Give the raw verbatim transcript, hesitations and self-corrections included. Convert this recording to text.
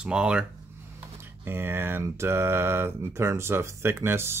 Smaller. And uh, in terms of thickness,